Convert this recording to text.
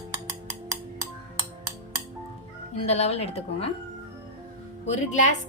இந்த லெவல் எடுத்துக்கோங்க. ஒரு கிளாஸ்.